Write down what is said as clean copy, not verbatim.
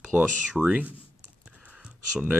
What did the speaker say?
plus 3. So